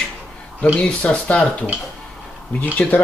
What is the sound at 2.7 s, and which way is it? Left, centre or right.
Speech, left.